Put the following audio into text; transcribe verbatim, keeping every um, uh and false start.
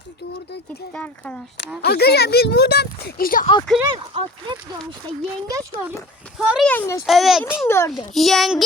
Orada Gitti arkadaşlar. Arkadaşlar biz burada işte akrep, akrep diyorum işte yengeç gördük. Sarı yengeç. Evet. Demin gördük. Yenge.